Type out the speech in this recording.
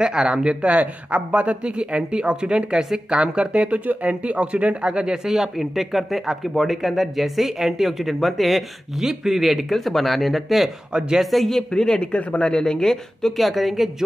आराम देता है। अब बात आती है कि एंटीऑक्सीडेंट कैसे काम करते हैं। तो जो एंटीऑक्सीडेंट अगर जैसे ही आप इंटेक करते हैं आपकी बॉडी के अंदर जैसे ही एंटीऑक्सीडेंट बनते हैं ये फ्री रेडिकल्स बनाने लगते हैं, और जैसे ही ये फ्री रेडिकल्स बना ले लेंगे तो क्या करेंगे, जो